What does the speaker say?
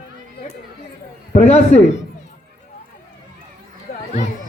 Prakash.